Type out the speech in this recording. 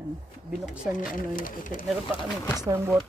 Binuksan ni ano ni Puti. Meron pa kami extra water.